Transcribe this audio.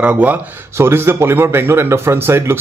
Nicaragua. So this is the polymer banknote and the front side looks